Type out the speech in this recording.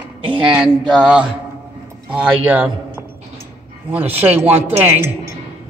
And I want to say one thing.